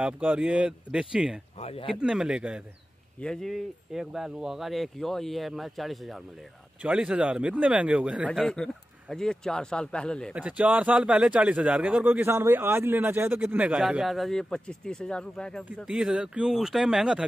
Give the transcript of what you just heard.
आपका। और ये देसी है? हाँ जी, कितने में लेकर आए थे? ये जी एक बैल हुआ अगर एक यो, ये मैं 40,000 में लेकर आया था। 40,000 में? इतने महंगे हो गए? अजी ये 4 साल पहले लेकर। अच्छा, 4 साल पहले 40,000 के। अगर कोई किसान भाई आज लेना चाहे तो कितने का आएगा? ज्यादा जी 25-30 हजार रुपए का। 30,000 क्यों, उस टाइम महंगा था?